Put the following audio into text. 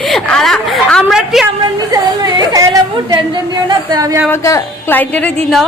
আর আমরা নিজেরা লইয়ে খাইলাম, টেনশন নিও না। তো আমি আমাকে ক্লায়েন্টের দিন।